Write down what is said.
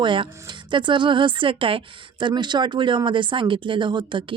पोळ्या, त्याचं रहस्य काय, तर मी शॉर्ट व्हिडिओमध्ये सांगितलेलं होतं की.